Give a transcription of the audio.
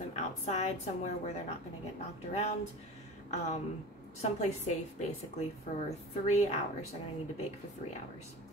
Them outside somewhere where they're not going to get knocked around. Someplace safe basically for 3 hours. I'm going to need to bake for 3 hours.